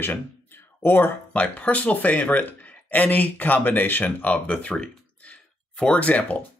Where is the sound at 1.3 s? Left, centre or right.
Left.